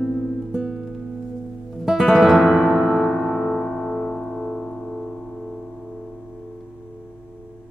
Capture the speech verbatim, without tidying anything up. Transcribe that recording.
(no speech)